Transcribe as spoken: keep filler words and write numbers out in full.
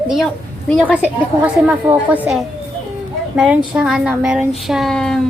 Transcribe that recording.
Di nyo, di nyo kasi, di ko kasi ma-focus eh. Meron siyang ano, meron siyang.